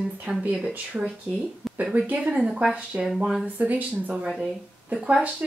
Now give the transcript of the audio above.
Can be a bit tricky, but we're given in the question one of the solutions already. The question